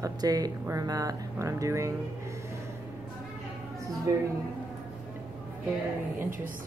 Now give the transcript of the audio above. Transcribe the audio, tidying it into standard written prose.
Update where I'm at, what I'm doing. This is very, very interesting.